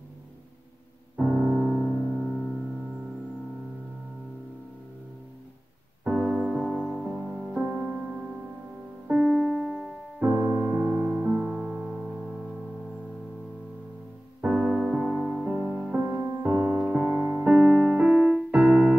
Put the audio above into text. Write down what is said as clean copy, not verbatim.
(no speech)